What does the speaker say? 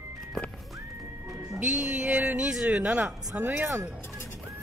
BL27 サムヤーム。